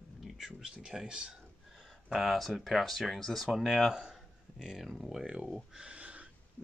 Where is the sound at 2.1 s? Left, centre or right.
Centre.